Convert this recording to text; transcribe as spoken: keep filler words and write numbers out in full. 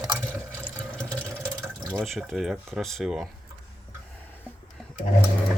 Бачите, як красиво.